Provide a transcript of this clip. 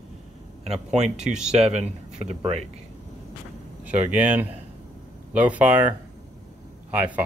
And a 0.27 for the break. So again, low fire, high fire.